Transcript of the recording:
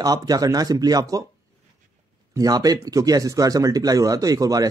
आप क्या करना है, सिंपली आपको यहाँ पे क्योंकि एस स्क्वायर से मल्टीप्लाई हो रहा है तो एक और बार।